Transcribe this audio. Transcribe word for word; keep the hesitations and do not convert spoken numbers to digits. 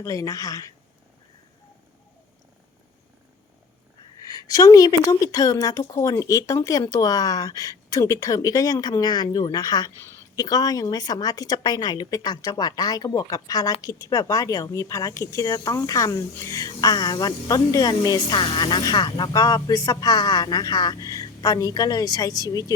เลยนะคะ ช่วงนี้เป็นช่วงปิดเทอมนะทุกคน อีทต้องเตรียมตัว ถึงปิดเทอมอีทก็ยังทำงานอยู่นะคะ อีทก็ยังไม่สามารถที่จะไปไหนหรือไปต่างจังหวัดได้ก็บวกกับภารกิจที่แบบว่าเดี๋ยวมีภารกิจที่จะต้องทำ อ่าวันต้นเดือนเมษานะคะ แล้วก็พฤษภานะคะ ตอนนี้ก็เลยใช้ชีวิตอยู่